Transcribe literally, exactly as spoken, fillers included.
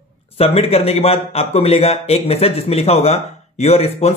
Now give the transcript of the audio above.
Submit करने के बाद आपको मिलेगा एक मैसेज जिसमें लिखा होगा your response.